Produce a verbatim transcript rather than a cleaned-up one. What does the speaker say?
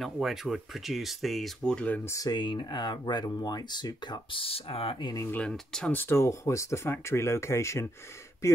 Wedgwood produced these woodland scene uh, red and white soup cups uh, in England. Tunstall was the factory location.